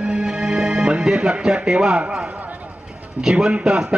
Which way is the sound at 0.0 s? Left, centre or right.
Centre.